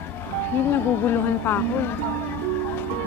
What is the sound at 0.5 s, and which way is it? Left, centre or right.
Speech, left.